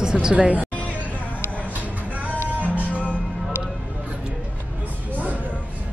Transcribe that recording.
Today.